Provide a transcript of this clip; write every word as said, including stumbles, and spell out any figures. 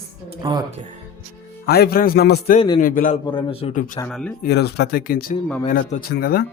Okay, hi friends, నమస్తే. నేను మీ Bilalpur Ramesh YouTube ఛానల్ని. ఈరోజు ప్రత్యేకించి మా మేనత్త వచ్చింది కదా.